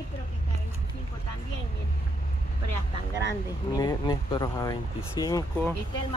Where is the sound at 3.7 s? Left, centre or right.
Centre.